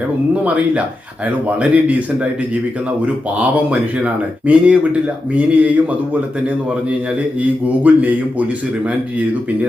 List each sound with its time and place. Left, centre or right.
0.4 s speech: right
3.3 s speech: right
7.3 s speech: right